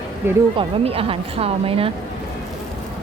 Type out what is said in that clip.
เดี๋ยวดูก่อนว่ามีอาหารคาวไหมนะ